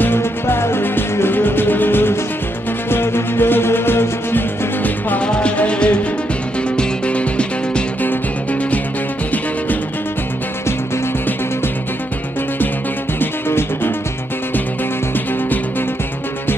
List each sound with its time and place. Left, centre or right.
0.0 s music: left
5.2 s music: centre
13.2 s music: left